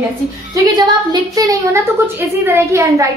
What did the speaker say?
ऐसी, क्योंकि जब आप लिखते नहीं हो ना तो कुछ इसी तरह की हैंडराइटिंग।